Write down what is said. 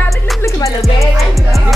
Look at my little bag.